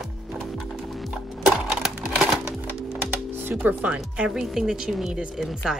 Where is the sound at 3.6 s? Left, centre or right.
Right.